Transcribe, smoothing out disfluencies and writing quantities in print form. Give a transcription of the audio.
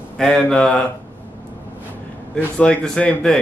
And it's like the same thing.